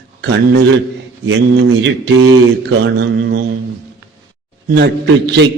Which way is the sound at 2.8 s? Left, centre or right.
Right.